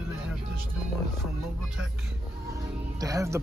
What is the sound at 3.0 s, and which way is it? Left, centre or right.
Speech, centre.